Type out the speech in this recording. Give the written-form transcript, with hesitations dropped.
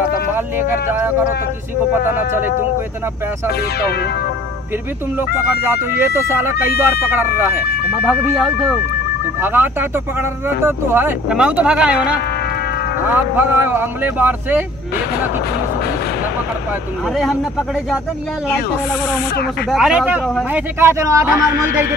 तो माल लेकर जाया करो तो किसी को पता ना चले। तुमको इतना पैसा देता हूँ फिर भी तुम लोग पकड़ जाते हो। ये तो साला कई बार पकड़ रहा है। तो मैं भाग भी आऊँ तो भगाता तो पकड़ रहा तो है। तो मैं तो भगाए हो ना। आप भगाए हो, अगले बार से देखना कि पुलिस वुलिस न पकड़ पाए तुम लोग। अरे हम न पकड़े जाते नहीं यार, लड़ाई करे लगो रहो, मोसो मोसो बैग। अरे तो मैं ऐसे कहा था आधा माल मोई दे।